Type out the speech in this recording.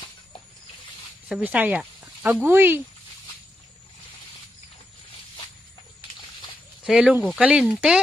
Sa Bisaya, agoy. Sa Ilonggo, kalinte.